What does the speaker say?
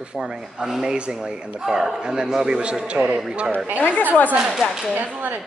Performing amazingly in the park, and then Moby was a total retard. Angus wasn't that good. He has a lot of